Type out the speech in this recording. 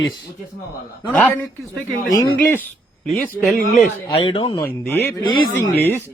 No, can you speak English? English, please tell English. I don't know Hindi. Please English.